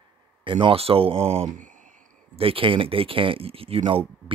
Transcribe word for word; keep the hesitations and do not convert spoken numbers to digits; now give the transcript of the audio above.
And also, um, they can't, they can't, you know, be.